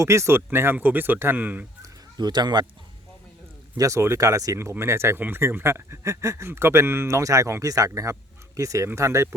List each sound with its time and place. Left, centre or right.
0.0 s speech: right
1.8 s fowl: right
3.8 s speech: right